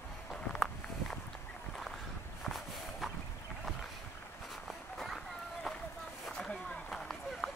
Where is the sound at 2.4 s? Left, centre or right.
Centre.